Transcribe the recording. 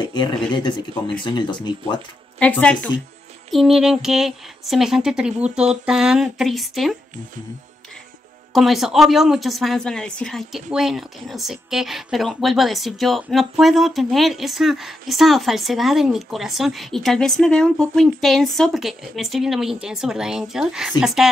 De RBD desde que comenzó en el 2004. Exacto. Entonces, sí. Y miren qué semejante tributo tan triste. Como eso, obvio, muchos fans van a decir: "Ay, qué bueno, que no sé qué", pero vuelvo a decir, yo no puedo tener esa falsedad en mi corazón y tal vez me veo un poco intenso, porque me estoy viendo muy intenso, ¿verdad, Angel? Sí. Hasta